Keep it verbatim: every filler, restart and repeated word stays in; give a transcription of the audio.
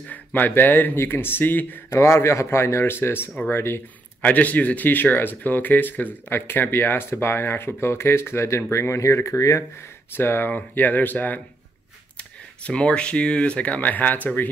My bed, you can see, and a lot of y'all have probably noticed this already, I just use a t-shirt as a pillowcase because I can't be asked to buy an actual pillowcase because I didn't bring one here to Korea. So yeah, there's that. Some more shoes. I got my hats over here.